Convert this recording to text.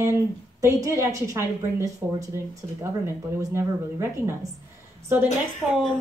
And they did actually try to bring this forward to the government, but it was never really recognized. So the next poem.